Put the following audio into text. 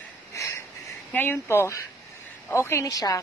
Ngayon po, okay na siya.